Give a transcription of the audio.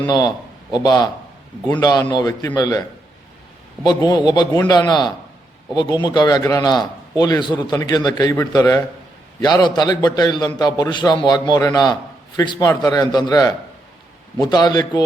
ಅನ್ನೋ ಒಬ್ಬ ಗೂಂಡಾ ಅನ್ನೋ ವ್ಯಕ್ತಿ ಮೇಲೆ ಒಬ್ಬ ಗೂಂಡಾನ, ಒಬ್ಬ ಗೋಮುಖ ವ್ಯಾಘ್ರನ ಪೊಲೀಸರು ತನಿಖೆಯಿಂದ ಕೈ ಬಿಡ್ತಾರೆ. ಯಾರೋ ತಲೆಗೆ ಬಟ್ಟೆ ಇಲ್ಲದಂಥ ಪರಶುರಾಮ್ ವಾಗ್ಮೋರೆನ ಫಿಕ್ಸ್ ಮಾಡ್ತಾರೆ ಅಂತಂದರೆ ಮುತಾಲಿಕು.